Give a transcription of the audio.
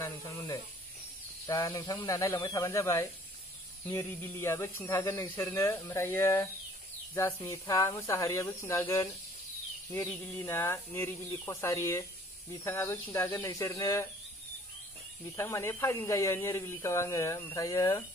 नोंथांमोननो। दा नोंथांमोना नायलांबाय थाबानो जाबाय। निरिबिलियाबो खिन्थागोन नोंसोरनो, ओमफ्रायो जासमिथा मुसाहारियाबो खिन्थागोन, निरिबिलिना निरिबिलि कसारि बिथाङाबो खिन्थागोन नोंसोरनो। बिथां माने फागिन जायो निरिबिलिखौ आङो। ओमफ्रायो।